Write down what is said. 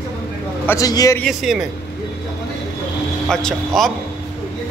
अच्छा, ये और ये सेम है। अच्छा, आप।